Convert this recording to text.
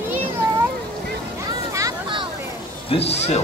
This silk.